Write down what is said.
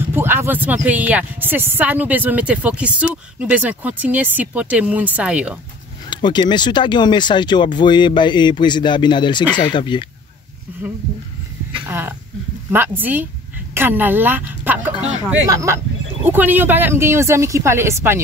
Pou avansman peyi a. Se sa nou bezwen mete fokis sou, nou bezwen kontinye sipòte moun sa yo. Ok, men si w ta gen yon mesaj ke w ap voye bay prezidan Abinader, se kisa l t ap ye? M ap di, kanal la p ap kanpe. Ou konnen yon bagay, m gen yon zanmi ki pale espanyòl.